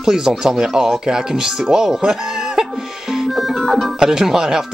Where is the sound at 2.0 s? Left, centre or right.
Centre.